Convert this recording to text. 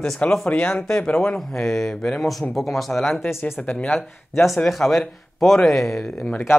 Escalofriante, pero bueno, veremos un poco más adelante si este terminal ya se deja ver por el mercado.